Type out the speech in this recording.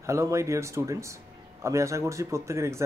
Hello my dear students, আমি আশা করছি প্রত্যেকের এক্সাম।